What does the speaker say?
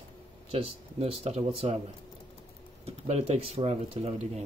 Just no stutter whatsoever. But it takes forever to load the game.